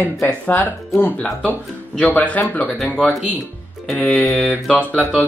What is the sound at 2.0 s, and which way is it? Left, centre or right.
Speech, left.